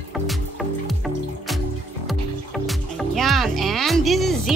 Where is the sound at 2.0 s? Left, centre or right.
Centre.